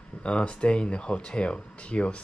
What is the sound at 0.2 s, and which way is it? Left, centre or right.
Speech, left.